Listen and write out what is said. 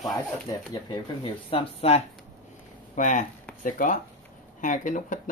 Vải sạch đẹp, dập hiệu thương hiệu Samsung và sẽ có hai cái nút hít.